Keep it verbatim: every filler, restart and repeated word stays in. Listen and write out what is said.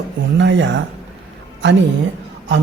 ఉన్నాయా అని.